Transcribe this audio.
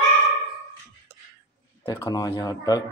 Tej qhov no yog dawb.